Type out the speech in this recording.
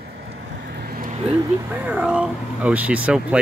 Ruby Pearl. Oh, she's so playful.